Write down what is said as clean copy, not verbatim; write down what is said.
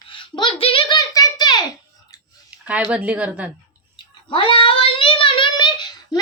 बदली करतात ते. काय बदली करतात? मला आवडली म्हणून मी.